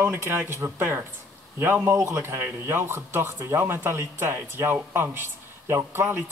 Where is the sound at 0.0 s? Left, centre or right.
Right.